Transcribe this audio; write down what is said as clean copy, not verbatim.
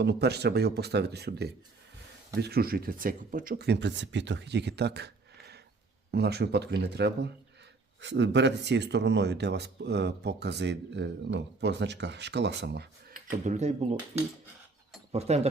Ну, перш треба його поставити сюди. Відкручуєте цей ковпачок, він, в принципі, то тільки так. В нашому випадку він не треба. Берете цією стороною, де у вас покази, ну, позначка, шкала сама, щоб до людей було, і повертаємо.